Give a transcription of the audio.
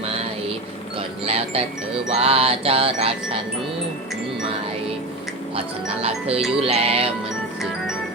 ไหม ก็แล้วแต่เธอว่าจะรักฉัน ไหม เพราะฉันน่ะรักเธออยู่แล้วมันขึ้นอยู่